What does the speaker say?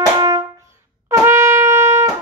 (no speech)